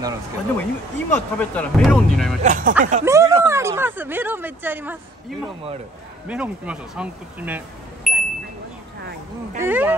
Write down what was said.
なるんですけど。でも今食べたらメロンになりました。メロンあります。メロンめっちゃあります。メロンもある。メロン来ました。3口目。